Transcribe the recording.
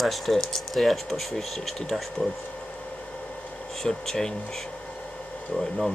Pressed it, the Xbox 360 dashboard should change what it normally.